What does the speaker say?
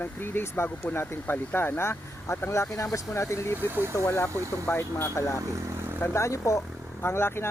Ng 3 days bago po natin palitan, ha? At ang lucky numbers po natin, libre po ito, wala po itong bayad, mga kalaki. Tandaan niyo po, ang lucky